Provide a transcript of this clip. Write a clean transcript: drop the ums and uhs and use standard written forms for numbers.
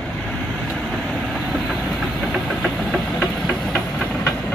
(no speech)